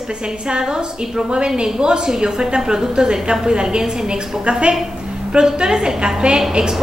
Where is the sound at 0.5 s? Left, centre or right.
Right.